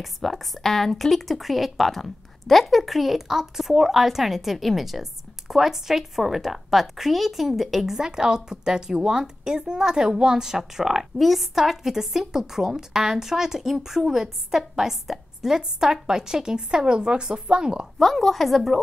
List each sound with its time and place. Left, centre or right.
0.0 s speech: centre; by 17.8 s right
17.9 s speech: centre